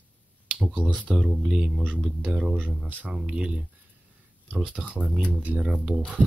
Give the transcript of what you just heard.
Около 100 рублей, может быть, дороже. На самом деле просто хламина для рабов.